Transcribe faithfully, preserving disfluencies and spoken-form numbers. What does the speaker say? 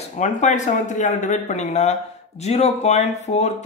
One point seven த்ரீயால் divide பண்ணிங்கன்னா zero point four.